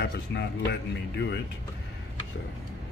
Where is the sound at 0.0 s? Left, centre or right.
Left.